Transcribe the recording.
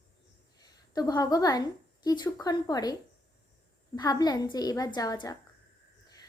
তো ভগবান কিছুক্ষণ পরে ভাবলেন যে এবার যাওয়া যাক।